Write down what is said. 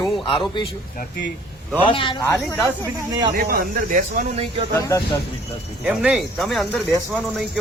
હું આરોપી છું? નથી. ખાલી 10 મિનિટ નહીં આપો. નહીં, પણ અંદર બેસવાનું નહીં કયો તમે. 10 10 મિનિટ, 10 મિનિટ. એમ નહીં, તમે અંદર બેસવાનું નહીં કયો.